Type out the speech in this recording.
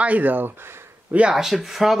Though? Yeah, I should probably.